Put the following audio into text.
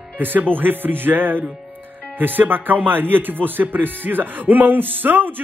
Receba o refrigério, receba a calmaria que você precisa, uma unção de